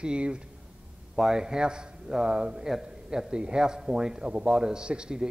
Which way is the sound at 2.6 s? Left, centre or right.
Centre.